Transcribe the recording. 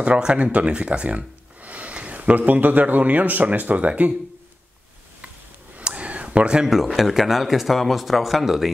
A trabajar en tonificación. Los puntos de reunión son estos de aquí. Por ejemplo, el canal que estábamos trabajando de